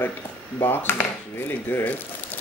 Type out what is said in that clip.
But box is really good.